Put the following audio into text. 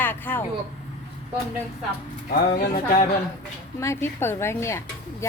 เข้า อยู่ต้นหนึ่งสับ เอาเงินมาจ่ายเพิ่น ไม่พี่เปิดไว้เนี่ย